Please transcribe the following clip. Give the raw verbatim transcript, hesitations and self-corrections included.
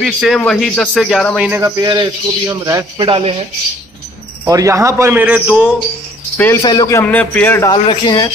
भी सेम वही दस से ग्यारह महीने का पेयर है, इसको भी हम रेस्ट पे डाले हैं। और यहाँ पर मेरे दो पेल फेलो के हमने पेयर डाल रखे हैं।